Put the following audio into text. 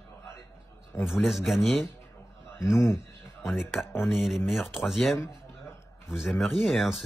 On vous laisse gagner. Nous, on est les meilleurs troisièmes. Vous aimeriez, hein, ce